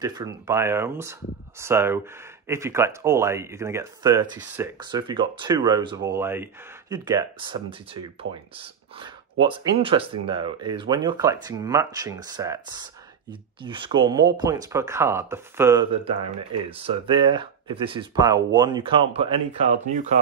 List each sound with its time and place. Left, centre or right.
0.0 s speech: centre